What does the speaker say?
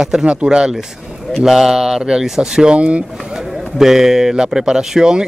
Desastres naturales, la realización de la preparación.